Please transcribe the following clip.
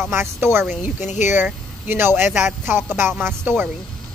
My story. You can hear, you know, as I talk about my story.